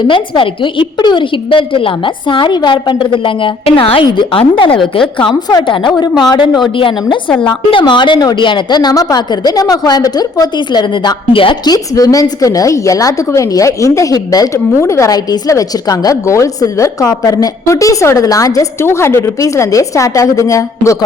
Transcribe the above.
Women's வரைக்கும் இப்படி ஒரு ஹிப் பெல்ட் இல்லாம சாரி வேர் பண்றது இல்லைங்க. ஏன்னா இது அந்த அளவுக்கு கம்ஃபர்டான ஒரு மாடர்ன் ஒடியானம்னு சொல்லலாம். இந்த மாடர்ன் ஒடியானத்தை நம்ம பாக்குறது நம்ம கோயம்புத்தூர் போத்தீஸ்ல இருந்து தான். இங்க கிட்ஸ் விமென்ஸ்க்குன்னு எல்லாத்துக்கும் வேண்டிய இந்த ஹிப் பெல்ட் 3 வெரைட்டிஸ்ல வச்சிருக்காங்க. Gold, silver, காப்பர்னு. குட்டீஸோடதெல்லாம் ஜஸ்ட் 200 ருபீஸ்ல இருந்தே ஸ்டார்ட் ஆகுதுங்க. உங்க